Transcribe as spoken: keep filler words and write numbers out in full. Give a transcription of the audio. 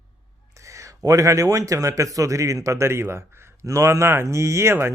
Ольга Леонтьевна пятьсот гривен подарила, но она не ела.